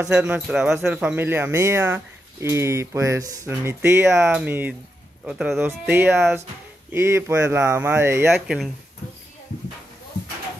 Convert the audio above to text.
Va a ser familia mía y pues mi tía, mis otras dos tías y pues la mamá de Jacqueline.